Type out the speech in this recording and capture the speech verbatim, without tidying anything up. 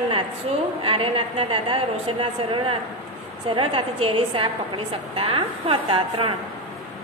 શું? આર્યનાથના દાદા રોશનનાથ સરળ સરળતાથી ઝેરી સાપ પકડી શકતા હતા. ત્રણ.